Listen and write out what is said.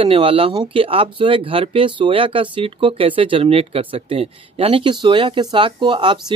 करने वाला हूं कि आप जो है घर पे सोया का सीड को कैसे जर्मिनेट कर सकते हैं, यानी कि सोया के साग को आप।